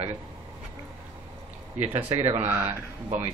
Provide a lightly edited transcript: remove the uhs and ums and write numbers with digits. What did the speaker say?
Y esta seguirá con la vomitar.